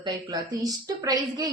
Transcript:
ಈ ಕ್ಲಾತ್. ಇಷ್ಟು ಪ್ರೈಸ್ಗೆ.